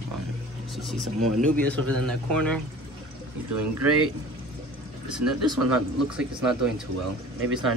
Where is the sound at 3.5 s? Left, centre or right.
Right.